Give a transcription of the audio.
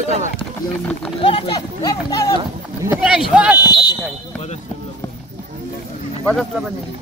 50 ल पनि।